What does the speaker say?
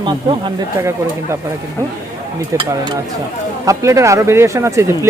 মাত্র 100 টাকা করে কিন্তু আপনারা কিন্তু নিতে পারেন। আচ্ছা, হাফ প্লেটের আরো ভেরিয়েশন আছে যে।